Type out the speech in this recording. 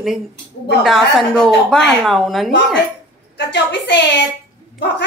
ในเป็นดาวซันโวบ้านเรานะเนี่ย กระจกพิเศษบอก